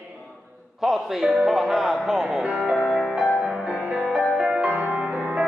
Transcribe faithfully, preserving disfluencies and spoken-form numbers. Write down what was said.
ข้อสี่ข้อห้าข้อหก